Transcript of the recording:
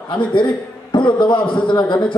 हामी धेरै ठुलो दबाब सिर्जना गर्नेछौँ।